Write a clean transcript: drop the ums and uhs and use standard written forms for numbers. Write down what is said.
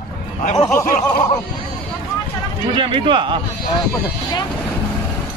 哎，好，好，好，好，中间没断啊。啊，不是。